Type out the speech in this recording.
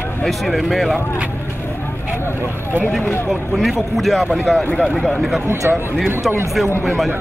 Naishi Ilemela. Kwa mujibu nilipokuja hapa nikakuta nilimkuta huyu mzee huyu kwenye.